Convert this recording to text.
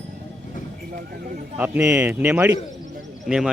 आपने नेमाड़ी. नेमाड़ी.